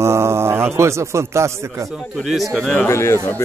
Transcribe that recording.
Uma coisa fantástica. Atração turística, né? Uma beleza, uma beleza.